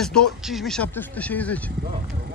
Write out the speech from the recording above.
5760.